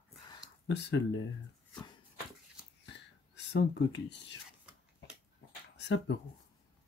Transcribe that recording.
Solaire. Sankoki. Sapero.